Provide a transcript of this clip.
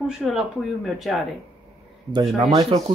Pun și eu la puiul meu ce are. Dar n-am mai făcut.